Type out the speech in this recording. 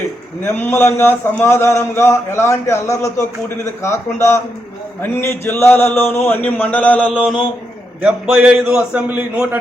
నిమ్మలంగా సమాధానంగా ఎలాంటి అల్లర్లతో కూడినది కాకుండా అన్ని జిల్లాలలోనూ అన్ని మండలాలలోనూ 75 అసెంబ్లీ 100.